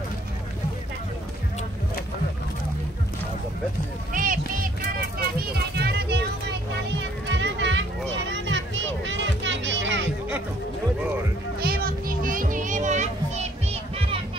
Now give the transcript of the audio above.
5 maraka biraj, narode, ovo je italijanska roba, akcija roba, 5 maraka biraj. Evo sniženje, evo akcije, 5 maraka.